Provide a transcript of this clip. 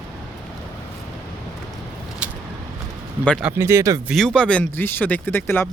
But আপনি যে এটা ভিউ পাবেন, দৃশ্য দেখতে দেখতে লাভ।